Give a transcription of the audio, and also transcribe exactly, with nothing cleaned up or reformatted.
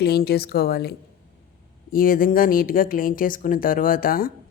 Clean చేసుకోవాలి. ఈ విధంగా నీట్గా క్లీన్ చేసుకున్న తర్వాత.